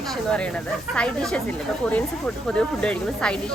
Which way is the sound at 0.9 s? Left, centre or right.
Centre.